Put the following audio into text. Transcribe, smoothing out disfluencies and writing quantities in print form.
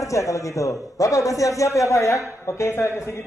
Kalau gitu. Bapak udah siap-siap ya, Pak ya? Oke, saya ke sini.